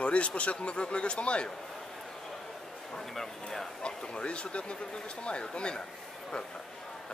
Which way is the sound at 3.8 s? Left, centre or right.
Left.